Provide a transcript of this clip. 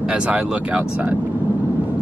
As I look outside.